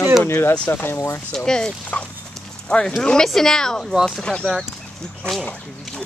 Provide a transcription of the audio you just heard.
Don't go near that stuff anymore. So. Good. All right, who You're missing out. Your Rasta hat back? You can't.